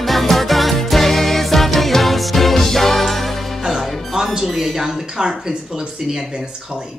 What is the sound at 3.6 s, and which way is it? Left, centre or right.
Music, centre.